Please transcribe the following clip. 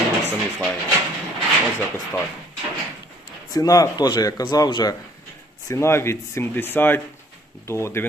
Самі знаєте. Ось якось так. Ціна теж, я казав вже, ціна від 70 до 90.